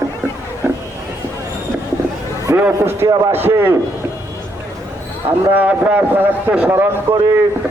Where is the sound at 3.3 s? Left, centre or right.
Right.